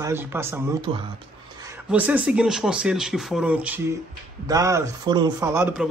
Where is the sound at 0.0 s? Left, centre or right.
Centre.